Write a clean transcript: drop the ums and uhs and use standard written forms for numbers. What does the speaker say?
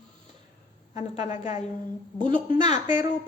Ano talaga, yung bulok na. Pero